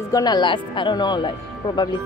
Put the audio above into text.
It's gonna last, I don't know, like probably.